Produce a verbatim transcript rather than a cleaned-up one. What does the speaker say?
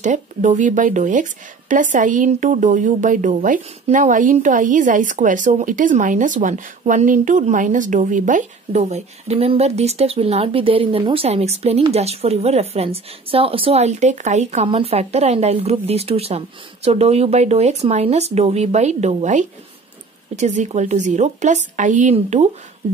Step dou v by dou x plus I into dou u by dou y. Now I into I is I square, so it is minus one. one into minus dou v by dou y. Remember, these steps will not be there in the notes. I am explaining just for your reference. So, so I'll take I common factor and I'll group these two sum. So dou u by dou x minus dou v by dou y, which is equal to zero, plus I into